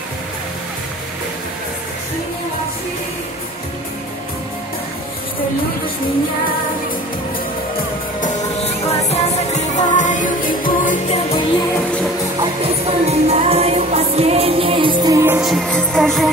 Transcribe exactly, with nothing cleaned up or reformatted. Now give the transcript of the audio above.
Скажи, не молчи, что любишь меня. Глаза закрываю и будто бы легче. Опять вспоминаю последние встречи. Скажи.